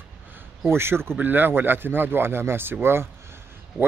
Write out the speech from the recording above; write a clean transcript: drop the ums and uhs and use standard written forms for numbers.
هو الشرك بالله والاعتماد على ما سواه.